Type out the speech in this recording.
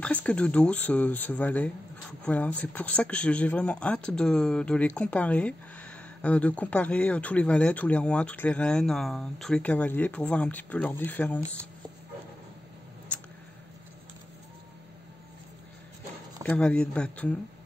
Presque de dos, ce valet. Voilà, c'est pour ça que j'ai vraiment hâte de les comparer, de comparer tous les valets, tous les rois, toutes les reines, tous les cavaliers, pour voir un petit peu leurs différences. Cavalier de bâton.